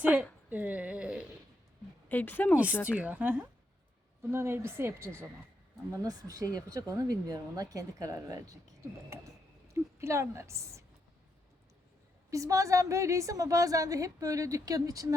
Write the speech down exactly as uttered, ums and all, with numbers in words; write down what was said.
E, Elbise mi olacak? istiyor. Hı hı. Bundan elbise yapacağız ona. Ama nasıl bir şey yapacak onu bilmiyorum. Ona kendi karar verecek. Dur bakalım. Planlarız. Biz bazen böyleyiz ama bazen de hep böyle dükkanın içinden.